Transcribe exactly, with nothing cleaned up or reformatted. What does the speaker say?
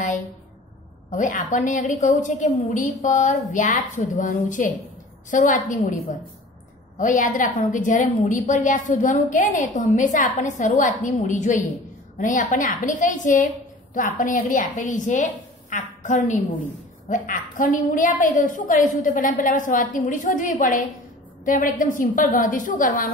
હવે આપણને આગળ કહ્યું છે કે મૂડી પર વ્યાજ શોધવાનું છે, શરૂઆતની મૂડી પર. હવે યાદ રાખવાનું કે જ્યારે મૂડી પર વ્યાજ શોધવાનું કહે ને તો હંમેશા આપણને શરૂઆતની મૂડી જોઈએ. અને અહીં આપણને આપેલી કઈ છે? તો આપણને આગળ આપેલી છે આખરની મૂડી. હવે આખરની મૂડી આપે તો શું કરીશું? તો પહેલાં પહેલાં આપણે શરૂઆતની મૂડી શોધવી પડે. તો આપણે એકદમ સિમ્પલ ગણતરી શું કરવાનું?